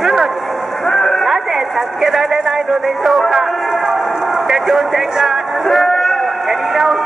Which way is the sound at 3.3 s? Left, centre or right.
Centre.